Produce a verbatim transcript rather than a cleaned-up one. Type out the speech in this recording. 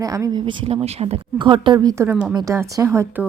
আমি ভেবেছিলাম ওই সাদা ঘরটার ভিতরে মমিটা আছে হয়তো।